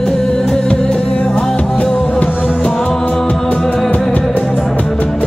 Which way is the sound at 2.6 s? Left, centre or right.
Centre.